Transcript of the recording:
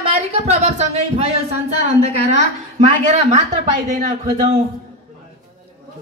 महामारीको प्रभावसँगै भयो संसार अन्धकार, मागेर मात्र पाइँदैन खोजौँ।